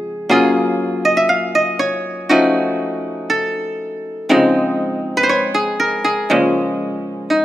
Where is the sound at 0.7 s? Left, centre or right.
Left.